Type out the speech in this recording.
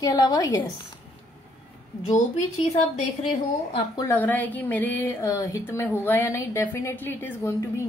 के अलावा यस, जो भी चीज़ आप देख रहे हो, आपको लग रहा है कि मेरे हित में होगा या नहीं, definitely it is going to be।